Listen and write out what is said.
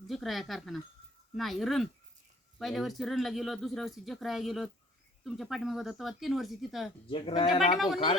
जकराया कारखाना नाही, रन. पहिल्या वर्षी रनला गेलो, दुसऱ्या वर्षी जकराया गेलो. तुमच्या पाठीमागं होता तेव्हा 3 वर्षी तिथं. तुमच्या पाठीमागून.